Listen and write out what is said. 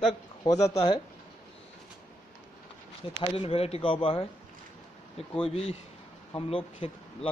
तक हो जाता है। ये Thailand variety guava है। ये कोई भी हम लोग खेत।